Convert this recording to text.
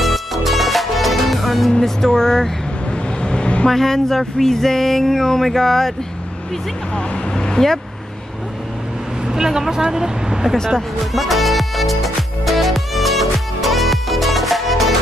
On the store. My hands are freezing. Oh my god. Freezing? Oh. Yep. Kailangan gambar sana deh. Okay, stop.